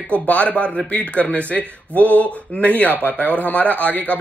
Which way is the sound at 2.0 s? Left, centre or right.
Left.